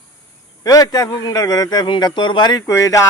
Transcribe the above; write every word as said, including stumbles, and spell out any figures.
এ তেফুংডার ঘরে তেফুংডা, তোর বাড়ি কই এটা?